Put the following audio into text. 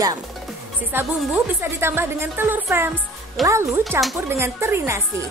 Sisa bumbu bisa ditambah dengan telur fams, lalu campur dengan teri nasi.